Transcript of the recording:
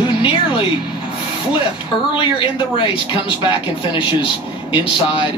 Who nearly flipped earlier in the race, comes back and finishes inside.